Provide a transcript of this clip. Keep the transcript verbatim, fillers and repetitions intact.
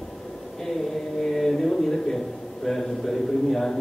E devo dire che per, per i primi anni.